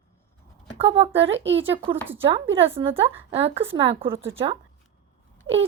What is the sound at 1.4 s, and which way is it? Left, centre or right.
Speech, right.